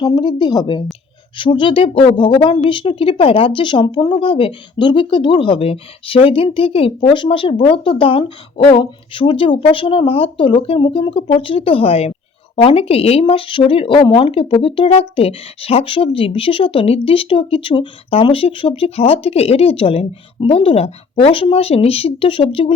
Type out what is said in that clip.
সমৃদ্ধি হবে। সূর্যদেব ও ভগবান বিষ্ণুর কৃপায় রাজ্যে সম্পূর্ণভাবে দুর্ভিক্ষ দূর হবে। সেই দিন থেকেই পৌষ মাসের ব্রত, দান ও সূর্যের উপাসনার মাহাত্ম্য লোকের মুখে মুখে প্রচলিত হয়। অনেকে এই মাসে শরীর ও মনকে পবিত্র রাখতে শাকসবজি, বিশেষত নির্দিষ্ট কিছু তামসিক সবজি খাওয়া থেকে এড়িয়ে চলেন। বন্ধুরা, পৌষ মাসে নিষিদ্ধ সবজিগুলি।